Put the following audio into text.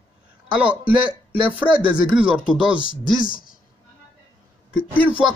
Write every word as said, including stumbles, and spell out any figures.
Alors, les, les frères des églises orthodoxes disent qu'une fois